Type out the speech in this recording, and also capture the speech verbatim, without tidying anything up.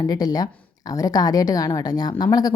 കണ്ടിട്ടില്ല. അവരൊക്കെ ആദ്യമായിട്ട് കാണും കേട്ടോ. ഞാൻ നമ്മളൊക്കെ.